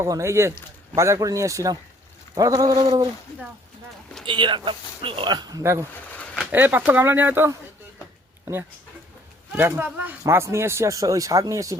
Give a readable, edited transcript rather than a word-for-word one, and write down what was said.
তখন এই যে বাজার করে নিয়ে এসছি, নাও ধরো ধরো ধরো ধরো ধরো, এই যে রাখলাম। ওরে বাবা, দেখো এ পার্থ গামলা নিয়ে আয় তো, নিয়ে আয়। দেখো মাছ নিয়ে এসছি আর ওই শাক নিয়ে এসছি।